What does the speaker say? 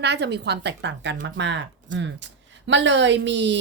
น่าจะมีความแตกต่างกันมากๆ มันเลยมี